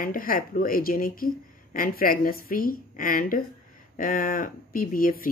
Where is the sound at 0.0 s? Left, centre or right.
Left.